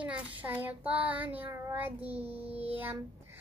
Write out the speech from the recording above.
Minasyaitonir rajim.